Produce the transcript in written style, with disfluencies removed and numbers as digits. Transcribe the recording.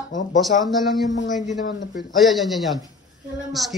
Oh, basahan na lang yung mga hindi naman na pwede. Ayan, yan, yan, yan.